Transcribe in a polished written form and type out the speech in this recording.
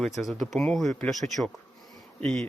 За допомогою пляшечок. І